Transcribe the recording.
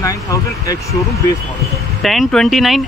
9,000 ex showroom base model. 1029।